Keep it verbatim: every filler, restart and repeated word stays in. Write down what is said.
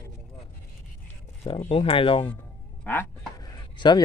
Sớm uống hai lon. Hả? Sớm.